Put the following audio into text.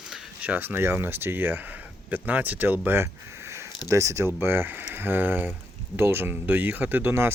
Зараз в наявності є 15 ЛБ, 10 ЛБ должен доїхати до нас.